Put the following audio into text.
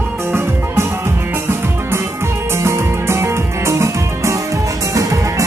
(no speech)